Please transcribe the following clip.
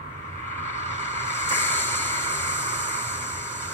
(no speech)